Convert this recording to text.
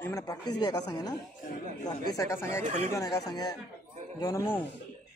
ଏମାନେ ପ୍ରାକ୍ଟିସ୍ ବି ଏକା ସାଙ୍ଗେ ନା, ପ୍ରାକ୍ଟିସ୍ ଏକା ସାଙ୍ଗେ, ଖେଲୁଛନ୍ ଏକା ସାଙ୍ଗେ। ଜନ୍ମୁ।